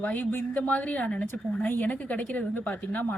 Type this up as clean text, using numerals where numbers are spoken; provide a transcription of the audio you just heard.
Vibe இந்த மாதிரி நான் நினச்சி போனேன். எனக்கு கிடைக்கிறது வந்து பார்த்தீங்கன்னா.